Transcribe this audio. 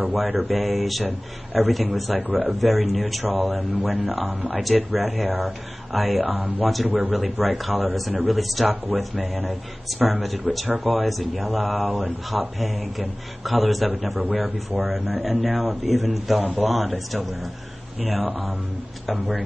White or beige, and everything was like very neutral. And when I did red hair, I wanted to wear really bright colors, and it really stuck with me. And I experimented with turquoise and yellow and hot pink and colors I would never wear before. And now, even though I'm blonde, I still wear, you know, I'm wearing